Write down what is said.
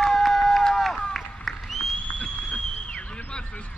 Jakby nie patrzeć.